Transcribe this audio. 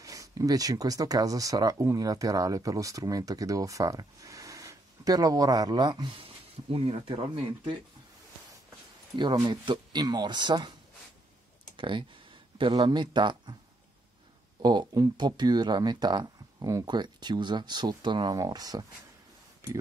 Invece in questo caso sarà unilaterale per lo strumento che devo fare. Per lavorarla unilateralmente io la metto in morsa, ok? Per la metà o un po' più della metà, comunque chiusa sotto nella morsa.